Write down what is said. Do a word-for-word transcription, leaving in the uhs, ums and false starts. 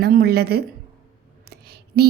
உள்ளது. நீ.